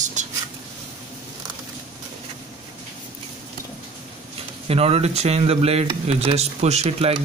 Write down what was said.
In order to change the blade, you just push it like